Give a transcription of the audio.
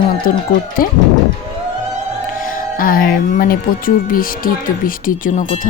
নিমন্ত্রণ করতে। আর মানে প্রচুর বৃষ্টি, তো বৃষ্টির জন্য কোথাও।